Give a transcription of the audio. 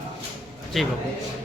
જી બાપુ.